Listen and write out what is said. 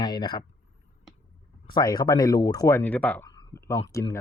งนะครับ ใส่เข้าไปในรูถ้วยนี้หรือเปล่า ลองกินกัน